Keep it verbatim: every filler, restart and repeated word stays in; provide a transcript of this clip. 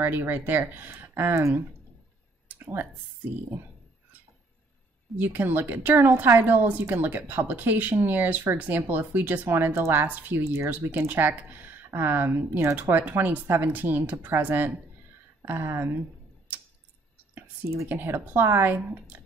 Already right there. Um, let's see. You can look at journal titles, you can look at publication years. For example, if we just wanted the last few years, we can check, um, you know, twenty seventeen to present. Um, see, we can hit apply.